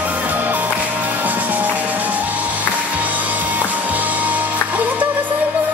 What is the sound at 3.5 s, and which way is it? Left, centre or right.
Music, right.